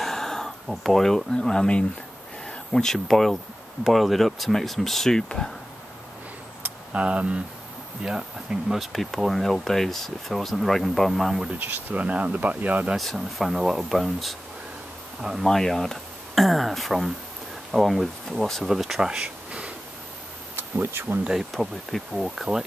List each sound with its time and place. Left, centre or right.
0.0 s speech: centre
6.9 s speech: right; by 11.5 s centre
11.5 s speech: right
12.9 s speech: centre
15.3 s speech: centre
20.5 s speech: right
21.3 s speech: centre